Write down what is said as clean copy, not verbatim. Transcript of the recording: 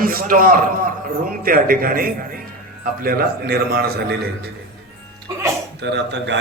Star room त्या ठिकाणी आपल्याला निर्माण झालेले आहेत. तर आता.